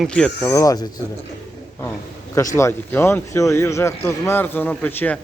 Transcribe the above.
Анкетка вилазить сюди. О, кашлатики. Он все, і вже хто змерз, воно пече.